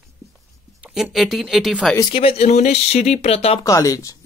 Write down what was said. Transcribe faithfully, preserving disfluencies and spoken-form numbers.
in eighteen eighty-five. इसके बाद इन्होंने श्री प्रताप कॉलेज।